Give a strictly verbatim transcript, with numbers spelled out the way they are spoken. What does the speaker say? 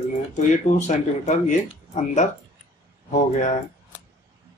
तो ये two centimetre ये अंदर हो गया है।